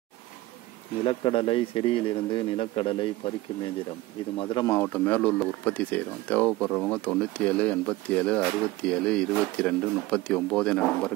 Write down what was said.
நிலக்கடலை செடியிலிருந்து நிலக்கடலை பறிக்கும் இயந்திரம். இது மதுரை மாவட்டம் மேலூரில் உற்பத்தி செய்கிறோம். தேவைப்படுறவங்க 97 87 67 22 39 என்ற நம்பருக்கு.